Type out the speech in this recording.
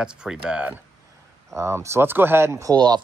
That's pretty bad. So let's go ahead and pull off.